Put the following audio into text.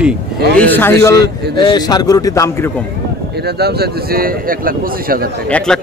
এই শাহিওয়াল ষাঁড় গরুটির দাম কিরকম? এটার দাম চাইতেছে 1,25,000 টাকা। 1 লাখ।